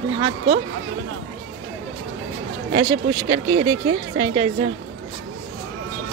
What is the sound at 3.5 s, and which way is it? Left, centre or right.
Speech, right.